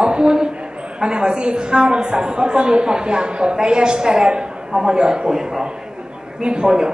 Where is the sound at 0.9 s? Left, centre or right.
Right.